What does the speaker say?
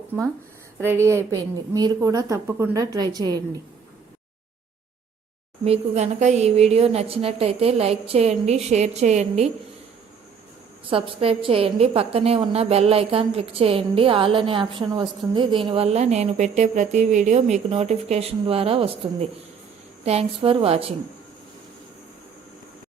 Upma ready అయిపోయింది. మీరు కూడా తప్పకుండా ట్రై చేయండి. మీకు గనక ఈ వీడియో నచ్చినట్టయితే లైక్ చేయండి, షేర్ చేయండి, సబ్స్క్రైబ్ చేయండి. పక్కనే ఉన్న bell icon click చేయండి. ఆల్ అనే ఆప్షన్ వస్తుంది. దీనివల్ల నేను పెట్టే ప్రతి వీడియో మీకు నోటిఫికేషన్ ద్వారా వస్తుంది. Thanks for watching.